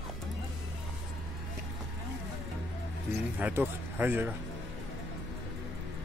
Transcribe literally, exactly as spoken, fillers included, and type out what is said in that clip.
हम्म है तो हर जगह।